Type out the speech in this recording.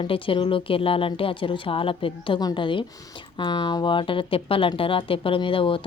అంటే చెరువులోకి వెళ్ళాలంటే ఆ చెరువు చాలా పెద్దగా ఉంటుంది. వాటర్ తెప్పలు అంటారు. ఆ తెప్పల మీద పోతారు.